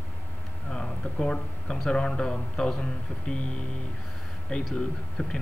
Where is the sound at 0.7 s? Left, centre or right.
Centre.